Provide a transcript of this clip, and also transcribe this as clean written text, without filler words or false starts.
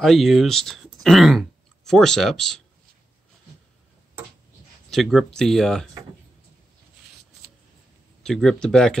I used forceps to grip the back